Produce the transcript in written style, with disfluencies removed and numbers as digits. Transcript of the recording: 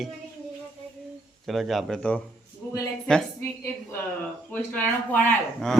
ચલો, જે આપણે તો ગૂગલ એક્સેસ એક પોસ્ટ વાળાનો ફોન આવ્યો. હા.